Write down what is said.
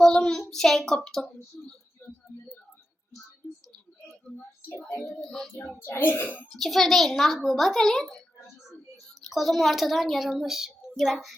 Kolum şey koptu. Küfür değil, nah bu. Bak hele. Kolum ortadan yarılmış gibi.